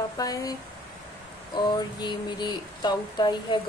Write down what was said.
पापा है और ये मेरे ताऊ ताई है।